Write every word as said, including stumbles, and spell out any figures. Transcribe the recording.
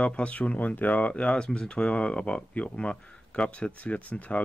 Ja, passt schon und ja, ja, ist ein bisschen teurer, aber wie auch immer, gab es jetzt die letzten Tage.